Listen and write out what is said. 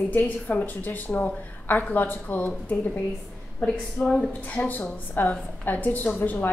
Data from a traditional archaeological database, but exploring the potentials of digital visualization.